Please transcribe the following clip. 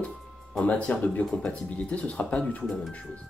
En matière de biocompatibilité, ce ne sera pas du tout la même chose.